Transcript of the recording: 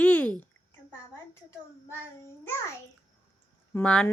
বাবা দুটো মান্দার।